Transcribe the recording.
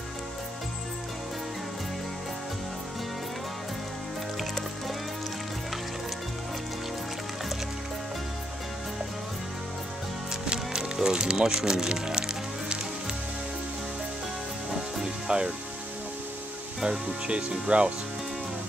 Put those mushrooms in there. Oh, somebody's tired. Tired from chasing grouse.